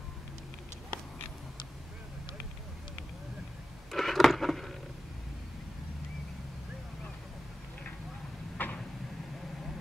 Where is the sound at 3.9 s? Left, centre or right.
Centre.